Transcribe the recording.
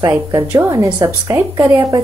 કરજો અને સબસ્ક્રાઈબ કર્યા પછી.